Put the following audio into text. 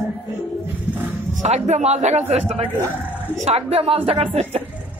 শাক দিয়ে মাছ ঢাকার চেষ্টা নাকি? শাক দিয়ে মাছ ঢাকার চেষ্টা।